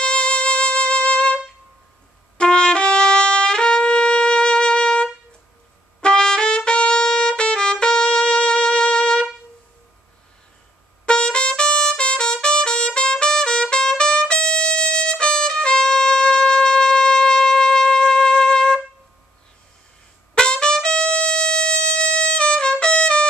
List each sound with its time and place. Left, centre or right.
0.0 s music: centre
2.3 s trumpet: centre
11.1 s trumpet: centre
20.3 s trumpet: centre